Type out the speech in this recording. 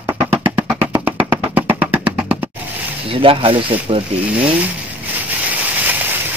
Sesudah halus seperti ini,